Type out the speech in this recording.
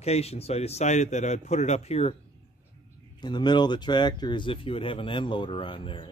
So I decided that I'd put it up here in the middle of the tractor as if you would have an end loader on there.